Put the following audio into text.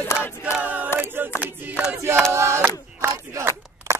Hot to go, H-O-T-T-O-T-O, hot to go.